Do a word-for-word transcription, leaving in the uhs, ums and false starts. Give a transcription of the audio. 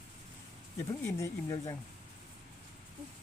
อย่าเพิ่งอิ่มเลยอิ่มเร็วจัง